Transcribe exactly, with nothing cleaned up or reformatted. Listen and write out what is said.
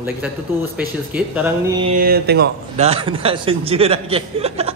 Lagi satu tu special sikit. Sekarang ni tengok dah nak senja dah, geng.